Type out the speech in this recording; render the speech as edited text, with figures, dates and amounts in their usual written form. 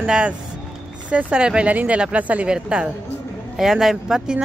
Anda César, el bailarín de la Plaza Libertad. Ahí anda en patina.